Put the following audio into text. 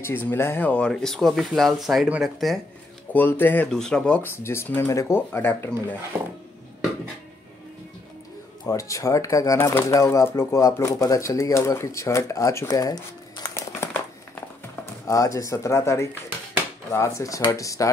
चीज़ मिला है। और इसको अभी फ़िलहाल साइड में रखते हैं, खोलते हैं दूसरा बॉक्स जिसमें मेरे को अडेप्टर मिला है। और छठ का गाना बज रहा होगा आप लोग को पता चल ही गया होगा कि छठ आ चुका है। आज है 17 तारीख और आज से छठ स्टार्ट।